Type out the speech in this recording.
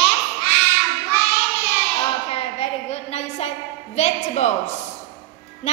Okay, very good. Now you say vegetables. Now.